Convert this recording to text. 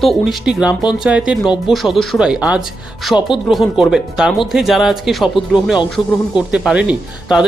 19টি গ্রাম পঞ্চায়েতের নব্য সদস্যরাই আজ শপথ গ্রহণ করবেন। তার মধ্যে যারা আজকে শপথ গ্রহণে অংশগ্রহণ করতে পারেনি তাদের।